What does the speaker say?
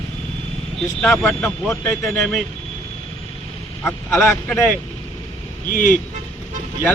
Krishnapatnam port అయితేనేమి, అలా అక్కడే ఈ.